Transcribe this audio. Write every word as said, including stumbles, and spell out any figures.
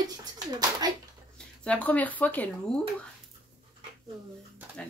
C'est la première fois qu'elle l'ouvre.